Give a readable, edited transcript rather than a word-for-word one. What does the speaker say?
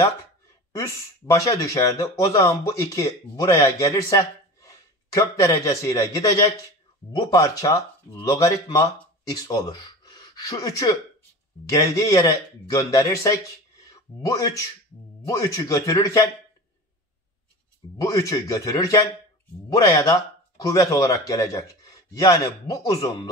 Üs başa düşerdi. O zaman bu 2 buraya gelirse kök derecesiyle gidecek. Bu parça logaritma x olur. Şu 3'ü geldiği yere gönderirsek bu 3 bu 3'ü götürürken buraya da kuvvet olarak gelecek. Yani bu uzunluk.